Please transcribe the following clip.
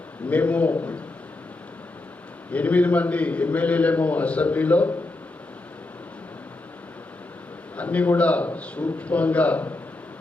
మేము 8 మంది ఎమ్మెల్యేలేమో అసెంబ్లీలో అన్నీ కూడా సూక్ష్మంగా.